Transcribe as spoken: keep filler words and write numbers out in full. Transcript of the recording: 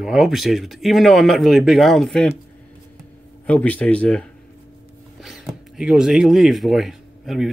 I hope he stays with. Even though I'm not really a big Islander fan, I hope he stays there. He goes, he leaves, boy. That'll be.